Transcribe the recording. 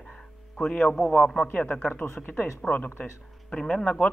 kuri jau buvo apmokėta kartu su kitais produktais, примерно год.